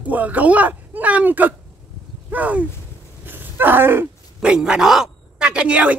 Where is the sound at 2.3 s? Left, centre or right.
Right.